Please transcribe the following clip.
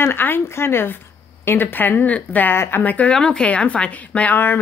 And I'm kind of independent that I'm like, I'm okay, I'm fine. My arm